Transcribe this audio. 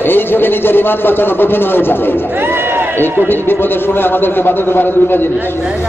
এই যুগে নিজের ঈমান বাঁচানো কঠিন হয়ে যাবে। এই কঠিন বিপদের সময় আমাদেরকে বাঁচাতে পারে দুইটা জিনিস।